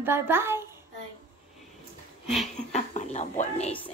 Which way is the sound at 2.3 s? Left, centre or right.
Centre.